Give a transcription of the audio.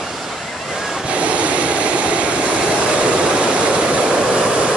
(no speech)